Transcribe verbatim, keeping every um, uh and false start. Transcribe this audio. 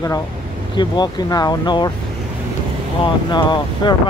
Gonna keep walking now north on uh, Fairbanks.